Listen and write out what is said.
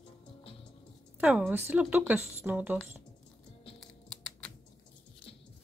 Tava visi lipdukai susnaudos.